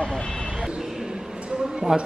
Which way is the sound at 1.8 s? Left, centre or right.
Right.